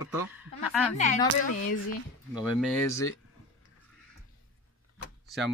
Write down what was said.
Ma anzi, 9 mesi. 9 mesi. Siamo.